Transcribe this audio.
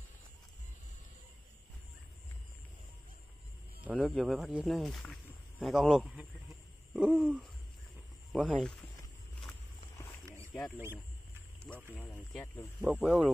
Đổ nước vô mới bắt dính nó hai con luôn. Quá hay. Gần chết luôn. Bóp nhỏ gần chết luôn. Bóp quéo luôn.